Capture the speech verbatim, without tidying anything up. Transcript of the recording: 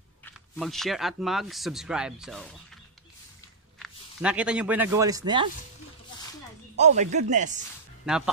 Mag-share at mag-subscribe. So, nakita niyo ba yung nagawalis na yan? Oh my goodness! Napaka